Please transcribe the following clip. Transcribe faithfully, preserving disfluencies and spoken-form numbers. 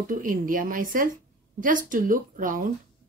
To India myself, just to look round.